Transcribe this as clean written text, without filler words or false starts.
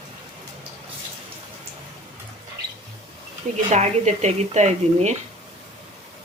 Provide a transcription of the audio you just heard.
ಈಗ ಇದಾಗಿದೆ, ತೆಗಿತಾ ಇದ್ದೀನಿ.